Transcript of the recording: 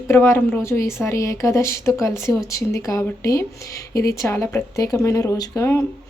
శుక్రవారం రోజు ఈసారి ఏకాదశితో కలిసి వచ్చింది కాబట్టి ఇది చాలా ప్రత్యేకమైన రోజుగా.